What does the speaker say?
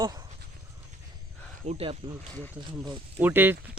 উঠে আপনার যত সম্ভব। উঠে।